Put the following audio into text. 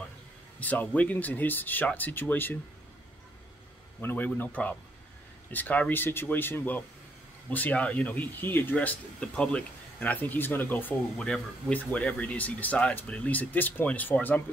You saw Wiggins in his shot situation went away with no problem. This Kyrie situation, well, we'll see how, you know, he addressed the public, and I think he's going to go forward with whatever it is he decides. But at least at this point, as far as I'm